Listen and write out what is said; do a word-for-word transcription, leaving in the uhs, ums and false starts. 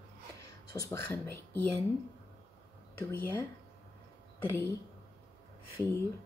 So ons begin by een, twee, drie, vier.